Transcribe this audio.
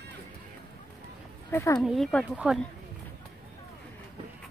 ไปฝั่งนี้ดีกว่าทุกคน